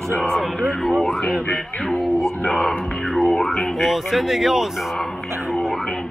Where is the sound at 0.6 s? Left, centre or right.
Centre.